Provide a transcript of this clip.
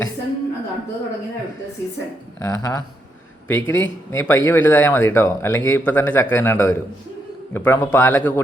Season അത് അടുത്തത് തുടങ്ങിയത്, അടുത്ത സീസൺ. ആഹാ പീക്കിരി, നീ പയ്യെ വലുതായാൽ മതി കേട്ടോ, അല്ലെങ്കിൽ ഇപ്പം തന്നെ ചക്ക തിന്നാണ്ട് വരും. ഇപ്പോഴാകുമ്പോൾ പാലൊക്കെ.